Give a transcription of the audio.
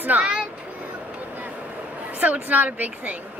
It's not. So it's not a big thing.